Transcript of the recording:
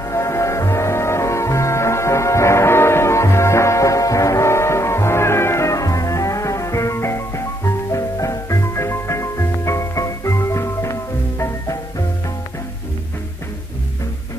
(no speech)